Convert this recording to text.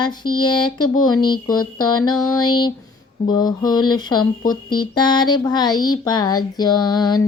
এক বণিক তনয়, বহুল সম্পত্তি তার ভাই পাঁচজন।